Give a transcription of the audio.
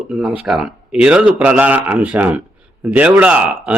నమస్కారం. ఈరోజు ప్రధాన అంశం, దేవుడా.